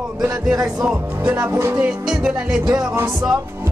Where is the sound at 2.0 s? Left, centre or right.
Centre.